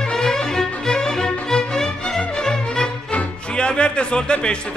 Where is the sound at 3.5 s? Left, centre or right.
Left.